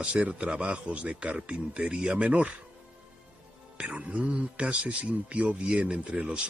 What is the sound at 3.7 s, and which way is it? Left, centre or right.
A man's voice, right.